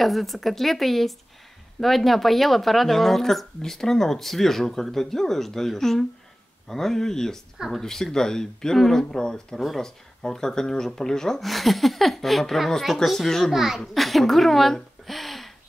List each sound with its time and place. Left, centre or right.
0.0 s speech: centre
7.5 s speech: centre
7.8 s speech: centre
13.5 s a child's voice: centre